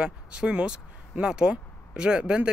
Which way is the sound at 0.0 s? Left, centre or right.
Centre.